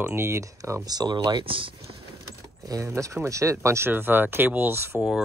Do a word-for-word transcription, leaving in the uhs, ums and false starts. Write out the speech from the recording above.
Don't need um, solar lights. And that's pretty much it. Bunch of uh, cables for